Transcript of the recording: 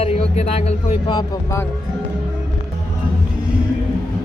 சரி, ஓகே, நாங்கள் போய் பார்ப்போம் வாங்க.